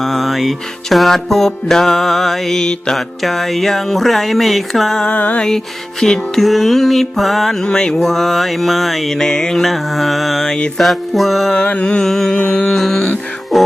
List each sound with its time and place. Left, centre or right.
0.0 s music: centre
3.2 s music: centre
5.0 s mantra: left
5.4 s music: centre
7.6 s music: centre
10.5 s music: centre
10.8 s music: centre
11.7 s mantra: left
11.9 s music: centre